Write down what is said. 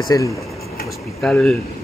Es el hospital.